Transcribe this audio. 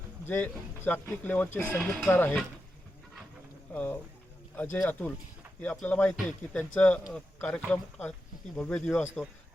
जे जागतिक लेवलचे संगीतकार आहेत, अजय अतुल, हे आपल्याला माहिती आहे की त्यांचं कार्यक्रम किती भव्य दिव्य असतो.